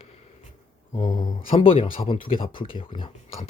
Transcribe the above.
3번이랑 4번 두 개 다 풀게요. 그냥.